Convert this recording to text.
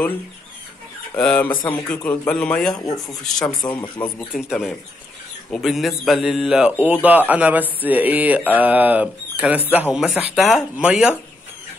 دول مثلا ممكن يكونوا اتبلوا مية وقفوا في الشمس، هم مظبوطين تمام. وبالنسبة للاوضه أنا بس إيه كنستها ومسحتها مية.